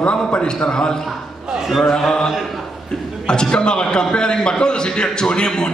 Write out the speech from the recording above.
رامو په اشتر حال کې. چې کوم هغه کمپیرینګ به کول چې ډېر چونې.